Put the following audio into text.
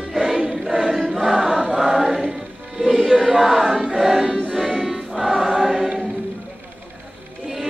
Denken dabei, die Gedanken sind frei.